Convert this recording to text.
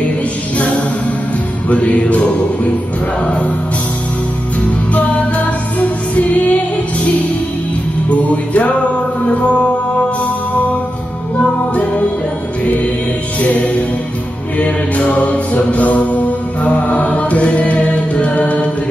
Вечно в лиловый фрак. Погаснут свечи, уйдет любовь, но этот вечер вернется вновь. Ах, этот